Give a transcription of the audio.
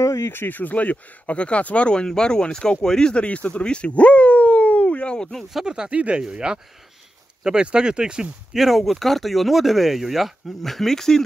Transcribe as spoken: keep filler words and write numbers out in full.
īkšīši uz leju. A, ka kāds varoņ, varonis kaut ko ir izdarījis, tad tur visi, hū, jā, ot, nu, sapratāt ideju, jā. Tāpēc tagad, teiksim, ieraugot kārtējo nodevēju, ja, Miks.